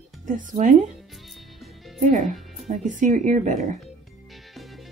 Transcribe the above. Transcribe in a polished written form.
This way. There, I can see your ear better.